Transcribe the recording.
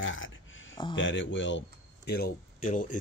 That it'll.